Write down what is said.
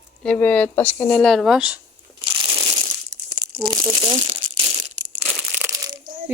Evet, başka neler var? Burada da.